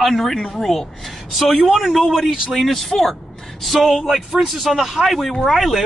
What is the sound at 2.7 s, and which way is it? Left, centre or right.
Speech, centre.